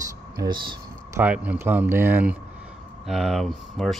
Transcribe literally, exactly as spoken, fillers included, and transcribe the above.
It's piped and plumbed in. Uh, we're